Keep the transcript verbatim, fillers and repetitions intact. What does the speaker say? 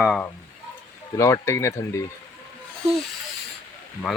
तुला वाटतं की नाही थंडी? मला.